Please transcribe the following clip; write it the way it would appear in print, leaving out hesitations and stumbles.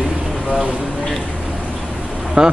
If I was in there. Huh?